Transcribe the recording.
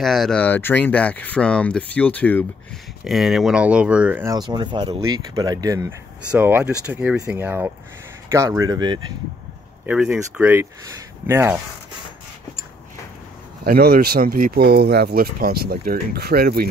Had a drainback from the fuel tube and it went all over, and I was wondering if I had a leak, but I didn't. So I just took everything out, got rid of it. Everything's great. Now, I know there's some people who have lift pumps and like they're incredibly